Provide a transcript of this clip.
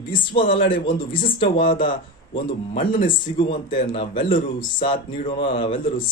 ವಿಶ್ವದೆಲ್ಲೆಡೆ ಒಂದು ವಿಶಿಷ್ಟವಾದ ಒಂದು ಮನ್ನಣೆ ಸಿಗುವಂತೆ ನಾವೆಲ್ಲರೂ ಸಾಥ್ ನೀಡೋಣ, ನಾವೆಲ್ಲರೂ.